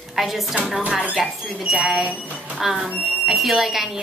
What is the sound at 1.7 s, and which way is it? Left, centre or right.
Speech, right.